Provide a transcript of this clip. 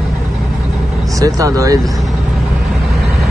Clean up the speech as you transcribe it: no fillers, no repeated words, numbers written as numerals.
Você tá doido.